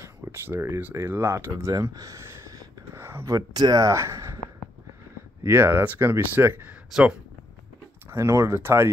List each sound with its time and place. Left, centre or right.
0.0 s speech: right
1.7 s a sound: right
3.3 s speech: right
3.8 s speech: right
5.4 s speech: right
6.9 s speech: centre
8.1 s speech: right